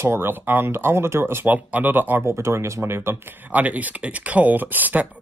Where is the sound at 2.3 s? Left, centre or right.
Right.